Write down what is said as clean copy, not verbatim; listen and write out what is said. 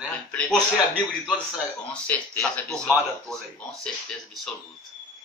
Né? Você é amigo de toda essa Com certeza absoluta, turmada toda aí. Com certeza absoluta.